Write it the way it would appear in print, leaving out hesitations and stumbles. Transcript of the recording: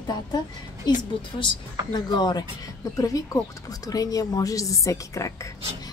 Избутваш нагоре. Направи колкото повторения можеш за всеки крак.